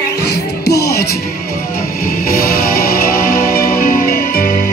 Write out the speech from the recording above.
But.